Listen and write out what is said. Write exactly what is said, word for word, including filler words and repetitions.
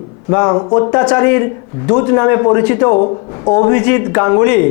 এবং অত্যাচারীর দূত নামে পরিচিত অভিজিৎ গাঙ্গুলি।